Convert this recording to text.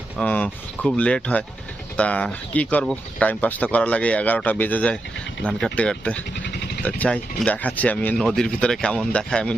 খুব লেট হয়। তা কি করব, টাইম পাস তো করা লাগে, 11টা বেজে যায় ধান কাটতে কাটতে। তা চাই দেখাচ্ছি আমি নদীর ভিতরে কেমন দেখায় আমি।